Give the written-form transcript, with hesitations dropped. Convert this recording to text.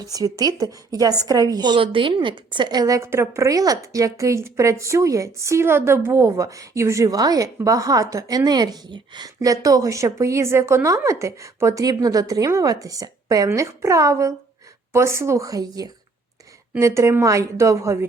Світити яскравіше. Холодильник – це електроприлад, який працює цілодобово і вживає багато енергії. Для того, щоб її зекономити, потрібно дотримуватися певних правил. Послухай їх. Не тримай довго.